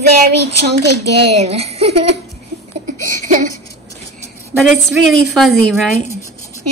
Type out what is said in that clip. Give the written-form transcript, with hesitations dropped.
Very chunky girl. But it's really fuzzy, right?